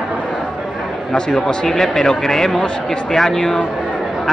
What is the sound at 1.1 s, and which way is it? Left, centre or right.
Speech, left.